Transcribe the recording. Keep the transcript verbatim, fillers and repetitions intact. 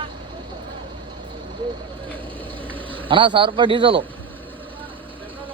ಅಣ್ಣ, ಸಾವಿರ ರೂಪಾಯಿ ಡೀಸೆಲು.